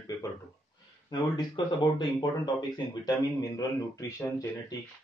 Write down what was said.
Paper 2. Now we will discuss about the important topics in vitamin, mineral, nutrition, genetics.